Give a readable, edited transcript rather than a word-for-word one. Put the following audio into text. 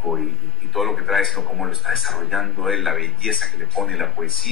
Y todo lo que trae, sino cómo lo está desarrollando él, la belleza que le pone, la poesía.